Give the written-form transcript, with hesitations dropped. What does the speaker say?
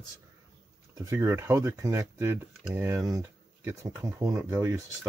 To figure out how they're connected and get some component values and stuff.